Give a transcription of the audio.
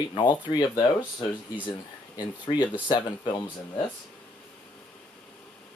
In all three of those, so he's in three of the seven films in this.